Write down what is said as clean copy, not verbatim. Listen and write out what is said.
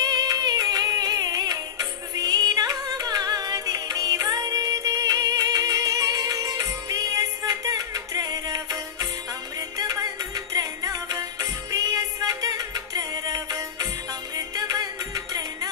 वीणावादिनी वरदे. प्रिय स्वतंत्र रव अमृत मंत्र नव, प्रिय स्वतंत्र रव अमृत मंत्र.